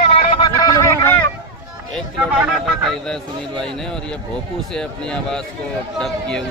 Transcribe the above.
1 kilo टमाटर खरीदा है सुनील भाई ने और ये भोपू से अपनी आवाज़ को डब किए हुए।